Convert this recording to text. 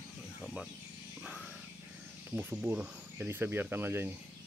Sahabat, tumbuh subur, jadi saya biarkan aja ini.